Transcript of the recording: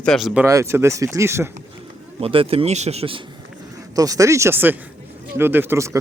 Теж збираються де світліше, бо де темніше щось. То в старі часи люди в Трускавці.